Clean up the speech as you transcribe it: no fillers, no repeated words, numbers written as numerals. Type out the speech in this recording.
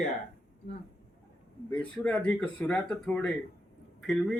बेसूर अधिक सुरात थोडे, फिल्मी.